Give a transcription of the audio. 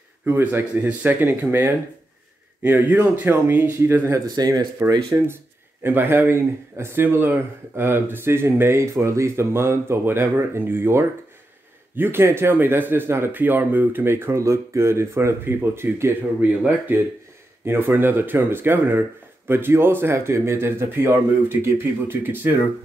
who is like his second in command, you know, you don't tell me she doesn't have the same aspirations. And by having a similar decision made for at least a month or whatever in New York, you can't tell me that's just not a PR move to make her look good in front of people to get her reelected, you know, for another term as governor. But you also have to admit that it's a PR move to get people to consider